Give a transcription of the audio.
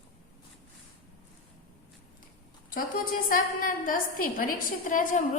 ચોથું છે, સાપના દંશથી પરીક્ષિત રાજા.